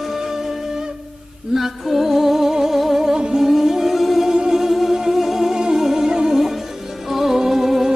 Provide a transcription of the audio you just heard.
Nako.